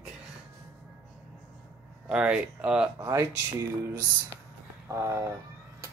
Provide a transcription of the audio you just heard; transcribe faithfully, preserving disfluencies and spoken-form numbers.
All right, uh, I choose, uh,